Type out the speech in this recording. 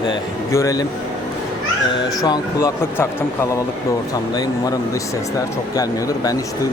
De görelim. Şu an kulaklık taktım. Kalabalık bir ortamdayım. Umarım dış sesler çok gelmiyordur. Ben hiç duymuyorum.